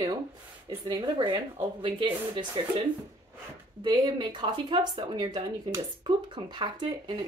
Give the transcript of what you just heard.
Is the name of the brand. I'll link it in the description. They make coffee cups that when you're done, you can just poop, compact it, and it